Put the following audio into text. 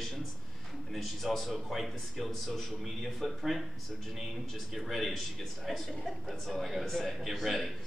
And then she's also quite the skilled social media footprint. So Jeanene, just get ready as she gets to high school. That's all I gotta say. Get ready.